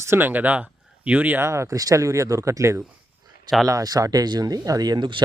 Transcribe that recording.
చూస్తున్నాం కదా, urea, crystal urea దొరకట్లేదు, చాలా షార్టేజ్ ఉంది. అది ఎందుకు?